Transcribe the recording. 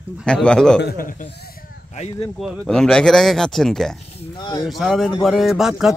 হ্যাঁ, ভালো। বললাম রেখে রেখে খাচ্ছেন কে? সারাদিন পরে ভাত খাচ্ছি।